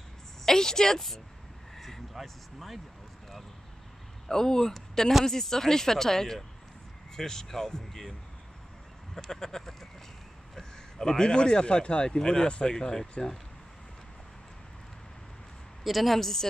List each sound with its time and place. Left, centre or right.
0.5 s speech: centre
1.8 s vehicle: centre
2.2 s a sound: centre
4.3 s speech: centre
9.1 s speech: centre
15.8 s a woman's voice: centre